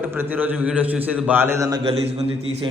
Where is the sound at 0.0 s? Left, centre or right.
Centre.